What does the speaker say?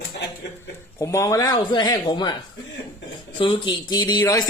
ผมมองมาแล้วเสื้อแห้งผมอ่ะ ซูซูกิ GD 110